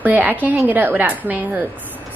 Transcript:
But I can't hang it up without command hooks.